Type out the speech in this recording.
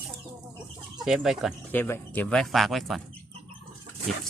เซฟไว้ก่อน เซฟไว้ เก็บไว้ฝากไว้ก่อน เก็บ